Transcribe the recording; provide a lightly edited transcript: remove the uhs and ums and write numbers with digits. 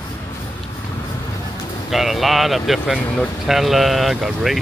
Got a lot of different Nutella, got.